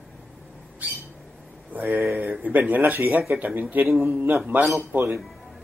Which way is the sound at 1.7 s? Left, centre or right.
Right.